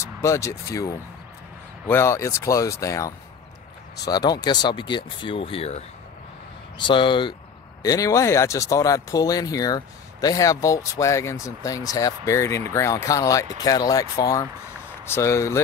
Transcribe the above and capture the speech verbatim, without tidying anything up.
Budget Fuel. Well, it's closed down, so I don't guess I'll be getting fuel here. So anyway, I just thought I'd pull in here. They have Volkswagens and things half buried in the ground, kind of like the Cadillac farm. So let